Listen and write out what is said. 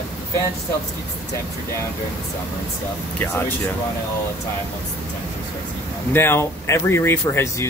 The fan just helps keep the temperature down during the summer and stuff. Gotcha. So we just run it all the time once the temperature starts heating up. Now, every reefer has